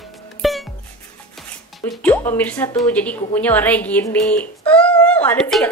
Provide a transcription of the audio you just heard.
Lucu pemirsa tuh, jadi kukunya warnanya gini. Mana sih gak